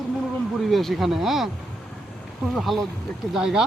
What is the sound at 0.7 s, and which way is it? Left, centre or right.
Speech, centre.